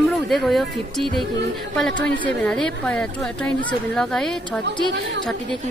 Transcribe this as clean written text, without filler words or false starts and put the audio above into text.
राम्रो हुँदै गयो। 50देखि पहिला 27 हालेँ, पहिला 27 लगाएँ, 30, 30देखि।